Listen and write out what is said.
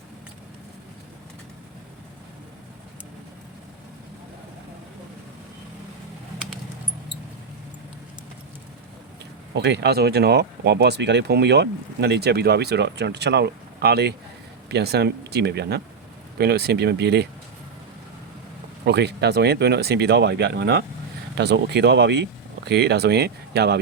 Okay အဲ့ဆိုကျွန်တော်ဟို box speaker လေးဖုံးပြီးတော့နှစ်လေးကျက်ပြီးသွားပြီဆိုတော့ကျွန်တော်တစ်ချက်လောက်အားလေးပြန်စမ်းကြည့်မယ်ဗျာနော်။သွင်းလို့အဆင်ပြေမပြေလေး။ Okay ဒါဆိုရင်သွင်းလို့အဆင်ပြေသွားပါပြီဗျဒီမှာနော်။ဒါဆို okay သွားပါပြီ။ Okay ဒါဆိုရင်ရပါပြီ။